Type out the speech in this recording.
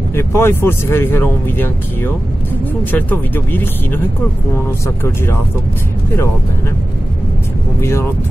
E poi forse caricherò un video anch'io su un certo video birichino che qualcuno non sa che ho girato, però va bene. Un video notturno.